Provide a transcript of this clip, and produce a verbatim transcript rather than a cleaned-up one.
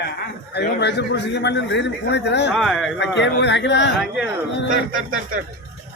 ಅಯ್ಯೋ, ರಾಯಚೂರು ಸಿಗಿ ಮಾಡಲಿಲ್ಲ ರೀ. ನಿಮ್ಗೆ ಫೋನ್ ಐತಿರ? ಕೆ ಹಾಕಿಲ್ಲ. ತಡ್ ತಡ್ ತಡ್ ತಡ್.